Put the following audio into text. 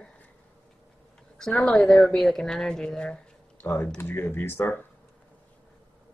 Because normally there would be like an energy there. Did you get a V-Star?